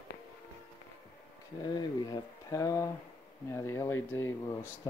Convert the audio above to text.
Okay, we have power. Now the LED will start.